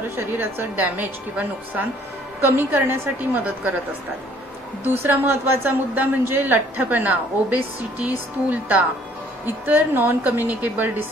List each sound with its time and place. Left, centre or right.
0.1 s a man's voice: right
4.9 s a man's voice: right